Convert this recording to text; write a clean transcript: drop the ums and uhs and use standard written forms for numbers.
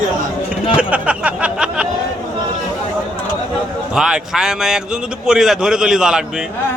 ভাই খায় মায় একজন যদি পড়ে যায় ধরে চলে যাওয়া লাগবে।